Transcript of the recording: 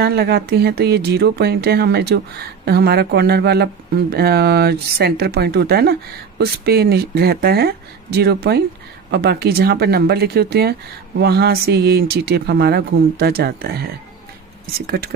लगाते हैं तो ये 0 पॉइंट है, हमें जो हमारा कॉर्नर वाला सेंटर पॉइंट होता है ना, उस पे रहता है 0 पॉइंट, और बाकी जहाँ पर नंबर लिखे होते हैं वहाँ से ये इंची टेप हमारा घूमता जाता है। इसे कट।